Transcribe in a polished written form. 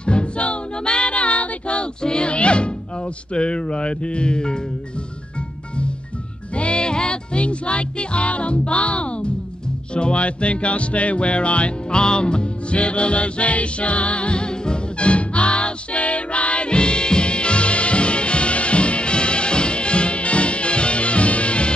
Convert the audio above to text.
So no matter how they coax him, I'll stay right here. They have things like the atom bomb. So I think I'll stay where I am. Civilization. I'll stay right here.